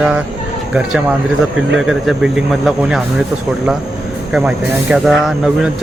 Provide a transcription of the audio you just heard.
घरच्या मांजरीचा पिल्लू आहे का त्याच्या बिल्डिंगमधला कोणी आणून येतो सोडला काय माहिती नाही, कारण की आता नवीनच.